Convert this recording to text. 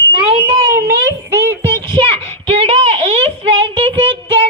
My name is Ritiksha. Today is 26.